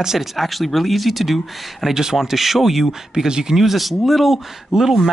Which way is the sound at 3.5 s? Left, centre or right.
Centre.